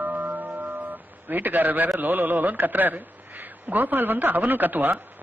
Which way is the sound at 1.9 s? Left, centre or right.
Right.